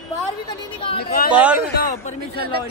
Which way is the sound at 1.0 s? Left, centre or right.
Left.